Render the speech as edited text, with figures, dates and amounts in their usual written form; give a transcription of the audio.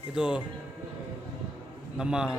ಇದು ನಮ್ಮ.